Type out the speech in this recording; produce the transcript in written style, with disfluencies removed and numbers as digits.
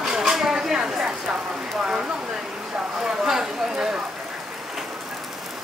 我弄的。